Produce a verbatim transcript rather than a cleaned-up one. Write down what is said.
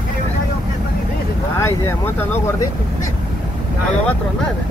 Ay, si se monta no gordito. No lo va a tronar.